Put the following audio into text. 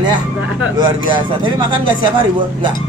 Ya, luar biasa. Tapi makan nggak setiap hari, Bu? Nggak.